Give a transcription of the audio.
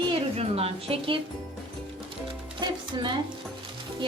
Diğer ucundan çekip tepsime.